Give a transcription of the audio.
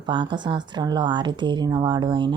పాకశాస్త్రంలో ఆరితేరినవాడు అయిన.